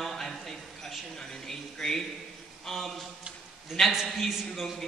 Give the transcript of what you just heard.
I play percussion. I'm in 8th grade. The next piece we're going to be